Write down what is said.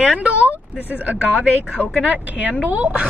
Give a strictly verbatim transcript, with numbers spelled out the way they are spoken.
Candle. This is agave coconut candle.